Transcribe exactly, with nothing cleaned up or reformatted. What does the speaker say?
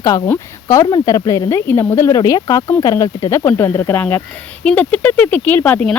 காகவும் government தரப்புல இருந்து இந்த முதல்வருடைய காக்கும் கரங்கள் திட்டத்தை கொண்டு வந்திருக்கிறாங்க. இந்த திட்டத்திற்கு கீழ் பார்த்தீங்கன்னா.